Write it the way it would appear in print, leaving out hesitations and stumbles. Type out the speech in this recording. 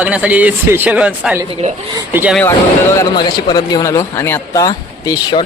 बघण्यासाठी स्पेशल माणसं आले तिकडे. तिची आम्ही वाट बघत होतो, कारण मगाशी परत घेऊन आलो आणि आत्ता ते शॉट.